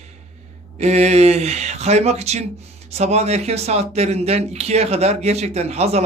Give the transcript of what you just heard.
Kaymak için sabahın erken saatlerinden 2'ye kadar gerçekten haz.